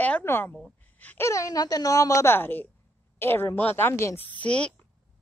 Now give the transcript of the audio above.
Abnormal. It ain't nothing normal about it. Every month I'm getting sick.